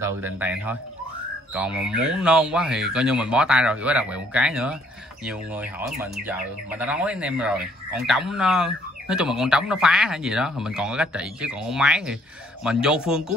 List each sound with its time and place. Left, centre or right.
0.0 s speech: centre